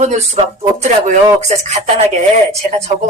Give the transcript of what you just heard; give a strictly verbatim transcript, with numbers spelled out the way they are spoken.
수가 없더라고요. 그래서 간단하게 제가 적어.